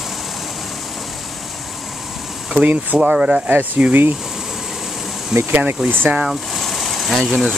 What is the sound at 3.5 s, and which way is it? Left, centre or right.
Speech, right.